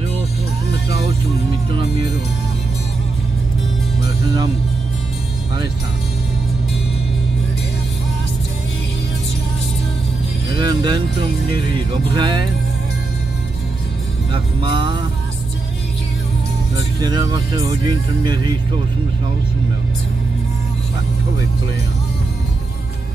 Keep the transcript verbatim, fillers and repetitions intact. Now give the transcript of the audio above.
sto osmdesát osm mi to naměřilo. Já jsem tam padesát. Jeden den to měří dobře, tak má za dvacet čtyři hodin to měří sto osmdesát osm, jo. Tak to vypli, jo.